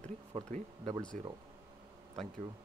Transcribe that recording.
34300. Thank you.